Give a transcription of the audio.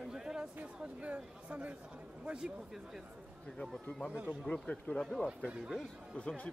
Gdzie teraz jest choćby samych łazików jest więcej. Czekaj, bo tu mamy tą grupkę, która była wtedy, wiesz? To są ci.